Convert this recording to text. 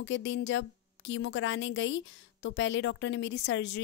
के दिन जब कीमो कराने गई तो पहले डॉक्टर ने मेरी सर्जरी।